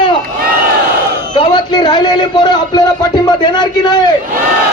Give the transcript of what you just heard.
गावातली राहिलेली पोरं आपल्याला पाठिंबा देणार की नाही?